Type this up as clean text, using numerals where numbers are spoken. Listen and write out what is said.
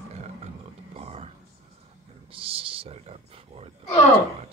Unload the bar and set it up for the front squat.